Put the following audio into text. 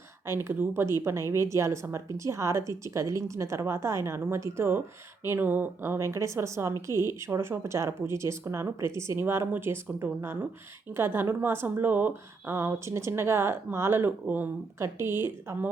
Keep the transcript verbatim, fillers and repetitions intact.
ఆయనకు ధూపదీప నైవేద్యాలు సమర్పించి హారతిచ్చి కదిలించిన తర్వాత ఆయన అనుమతితో నేను వెంకటేశ్వర స్వామికి షోడశోపచార పూజ చేసుకున్నాను. ప్రతి శనివారము చేసుకుంటూ ఉన్నాను. ఇంకా ధనుర్మాసంలో చిన్న చిన్నగా మాలలు కట్టి అమ్మ.